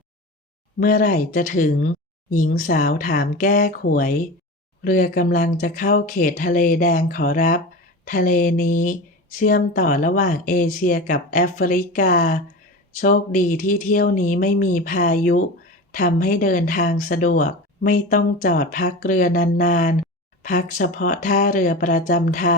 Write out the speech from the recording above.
เมื่อไหร่จะถึง หญิงสาวถามแก้ขวย เรือกำลังจะเข้าเขตทะเลแดงขอรับ ทะเลนี้เชื่อมต่อระหว่างเอเชียกับแอฟริกา โชคดีที่เที่ยวนี้ไม่มีพายุ ทำให้เดินทางสะดวก ไม่ต้องจอดพักเรือนานๆ พักเฉพาะท่าเรือประจำทาง